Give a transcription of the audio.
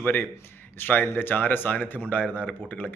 വരെ ഇസ്രായേലിന്റെ ചാര സാന്നിധ്യമുണ്ടായിരുന്ന റിപ്പോർട്ടുകളൊക്കെ.